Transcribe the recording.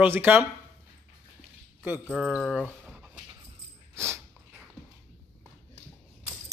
Rosie, come. Good girl.